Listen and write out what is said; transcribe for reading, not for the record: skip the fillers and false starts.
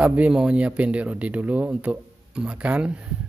Abi mau nyiapin Dek Rodi dulu untuk makan.